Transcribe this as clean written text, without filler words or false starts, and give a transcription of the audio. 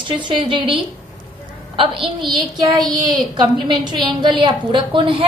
63 degree. अब इन ये क्या ये कॉम्प्लीमेंट्री एंगल या पूरक कोण है?